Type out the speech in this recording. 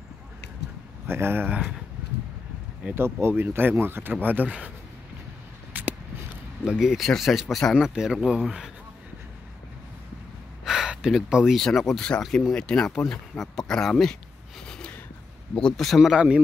Kaya ito, pauwi na tayo mga katrabahador. Mag-i-exercise pa sana pero pinagpawisan ako sa aking mga itinapon. Napakarami. Bukod pa sa marami,